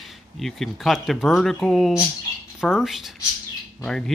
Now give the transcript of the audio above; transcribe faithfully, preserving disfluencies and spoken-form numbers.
You can cut the vertical first, right here.